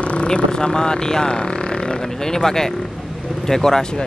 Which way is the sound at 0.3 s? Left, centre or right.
Left.